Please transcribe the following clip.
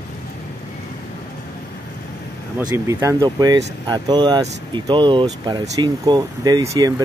Estamos invitando pues a todas y todos para el 5 de diciembre.